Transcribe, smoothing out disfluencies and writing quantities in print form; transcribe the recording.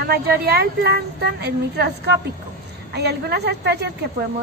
La mayoría del plancton es microscópico. Hay algunas especies que podemos